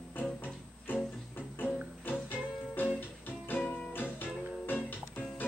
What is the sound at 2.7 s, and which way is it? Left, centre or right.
Music, left.